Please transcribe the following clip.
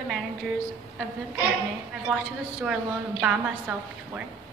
The managers of the apartment. I've walked to the store alone by myself before.